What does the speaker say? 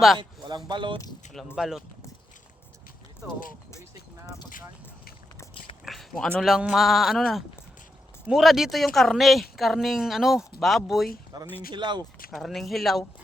Ba? Walang balot. Walang balot. Ito, basic na pagkain. Kung ano lang ano na. Mura dito yung karne. Karning ano, baboy. Karning hilaw. Karning hilaw.